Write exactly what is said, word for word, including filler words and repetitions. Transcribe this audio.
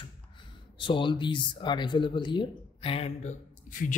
So all these are available here, and if you